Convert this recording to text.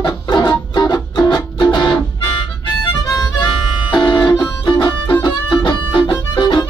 (no speech)